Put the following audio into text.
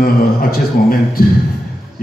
Acest moment.